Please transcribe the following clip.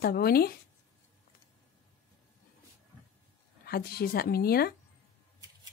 تابعوني، محدش يزهق منينا.